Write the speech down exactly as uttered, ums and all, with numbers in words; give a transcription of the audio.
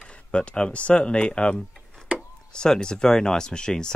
But um, certainly, um, certainly it's a very nice machine.